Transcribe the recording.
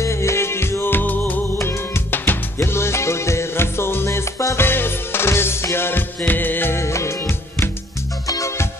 Yo ya no estoy de razones para despreciarte.